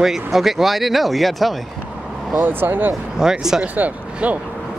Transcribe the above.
Wait, okay, well I didn't know. You got to tell me. Well, it's signed up. All right, Seacrest Ave. No.